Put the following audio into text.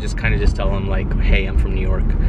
Just kind of just tell them like, hey, I'm from New York.